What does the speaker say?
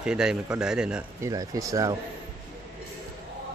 Phía đây mình có để đây nữa, với lại phía sau.